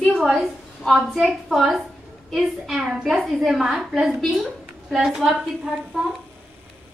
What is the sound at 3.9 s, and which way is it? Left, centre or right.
Speech, right.